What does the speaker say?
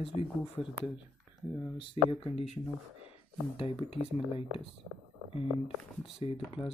As we go further, say a condition of diabetes mellitus, and say the plasma.